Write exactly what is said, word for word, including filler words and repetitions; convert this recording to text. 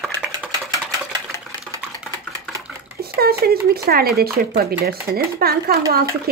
İsterseniz mikserle de çırpabilirsiniz. Ben kahvaltı